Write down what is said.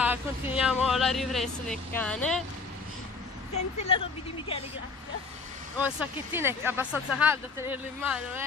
Continuiamo la ripresa del cane. Senza il lato B di Michele, grazie. Oh, il sacchettino è abbastanza caldo a tenerlo in mano, eh.